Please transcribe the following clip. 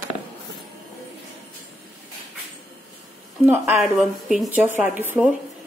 Now add 1 pinch of ragi flour.